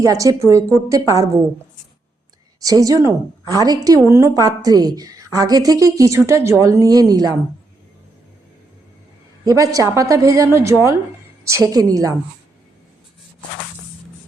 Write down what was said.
গাছে প্রয়োগ করতে পারবো। সেই জন্য আরেকটি অন্য পাত্রে আগে থেকে কিছুটা জল নিয়ে নিলাম। এবার চা পাতা ভেজানো জল ছেঁকে নিলাম।